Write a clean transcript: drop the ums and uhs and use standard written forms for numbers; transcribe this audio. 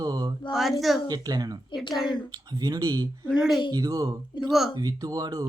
వారితో ఇట్లనెను, ఇట్లనెను, వినుడి, వినుడి, ఇదిగో, ఇదిగో, విత్తువాడు.